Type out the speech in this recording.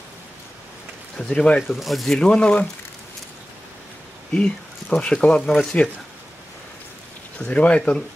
Созревает он от зеленого и до шоколадного цвета. Созревает он